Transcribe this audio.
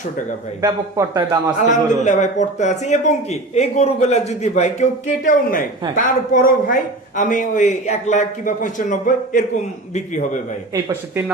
টাকা ভাই। ব্যাপক পর্তায় দাম আজকে। আলহামদুলিল্লাহ ভাই, পড়তে আছে। এবং কি এই গরুগুলা যদি ভাই কেউ কেটেও নাই, তারপরও ভাই আমি ওই 1 লাখ কিংবা 95 এরকম বিক্রি হবে ভাই। এই পাশে 3।